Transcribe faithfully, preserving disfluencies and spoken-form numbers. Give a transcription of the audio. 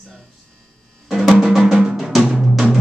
So.